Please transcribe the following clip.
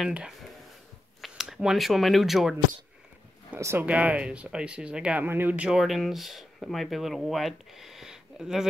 And I want to show my new Jordans. So guys, Icies, I got my new Jordans. That might be a little wet. They're the